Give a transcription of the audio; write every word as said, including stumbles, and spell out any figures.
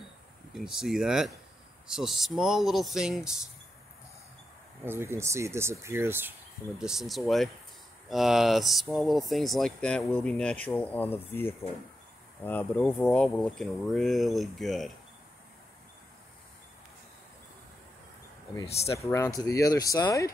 You can see that. So small little things, as we can see, it disappears from a distance away. Uh, small little things like that will be natural on the vehicle. Uh, but overall, we're looking really good. Let me step around to the other side.